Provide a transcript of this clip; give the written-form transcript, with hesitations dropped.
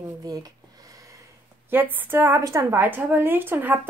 Weg. Jetzt habe ich dann weiter überlegt und habe